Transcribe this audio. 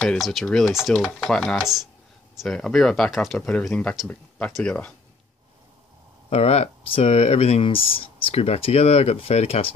Faders, which are really still quite nice. So I'll be right back after I put everything back together. Alright, so everything's screwed back together. I've got the fader caps.